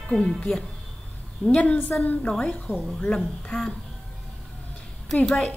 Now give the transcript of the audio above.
Cùng kiệt, nhân dân đói khổ lầm than. Vì vậy,